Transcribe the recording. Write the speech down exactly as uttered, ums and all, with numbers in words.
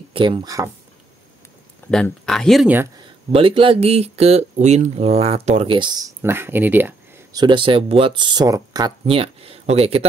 Game Hub. Dan akhirnya balik lagi ke Winlator guys. Nah, ini dia. Sudah saya buat shortcutnya. Oke, kita